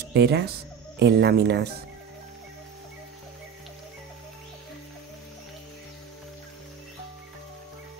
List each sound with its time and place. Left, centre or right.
0.1 s speech: right